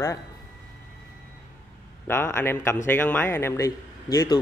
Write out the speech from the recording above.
Đó. Đó, anh em cầm xe gắn máy anh em đi. Với tôi.